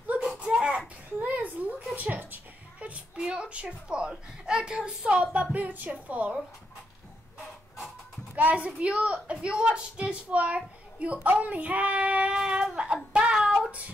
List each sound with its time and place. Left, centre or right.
0.6 s a sound: centre
3.2 s a woman's voice: centre
8.4 s a woman's voice: right